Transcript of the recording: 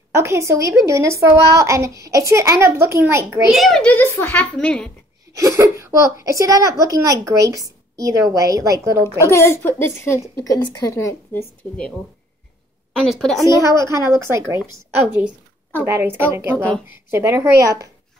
Okay, so we've been doing this for a while, and it should end up looking like grapes. We didn't even do this for half a minute. Well, it should end up looking like grapes either way, like little grapes. Okay, let's put this, let's connect this to 0. And just put it on. See how it kind of looks like grapes? Oh, jeez. The battery's going to get low. So you better hurry up.